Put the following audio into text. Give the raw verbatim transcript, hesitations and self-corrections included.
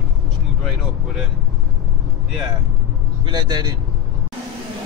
Smooth right up, but um, yeah, we'll add that in.